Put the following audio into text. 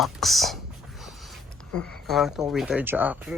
Box. Ah, itong winter jacket.